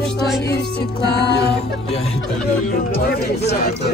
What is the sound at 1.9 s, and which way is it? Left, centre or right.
Speech, left.